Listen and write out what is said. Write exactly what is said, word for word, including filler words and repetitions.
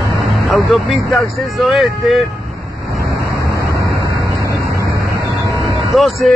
Autopista Acceso Este. doce.